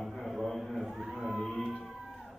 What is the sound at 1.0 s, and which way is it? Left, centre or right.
Music, centre.